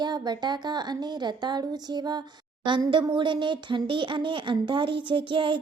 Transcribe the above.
બટાકા અને રતાળુ જેવા કંદમૂળને ઠંડી અને અંધારી જગ્યાએ.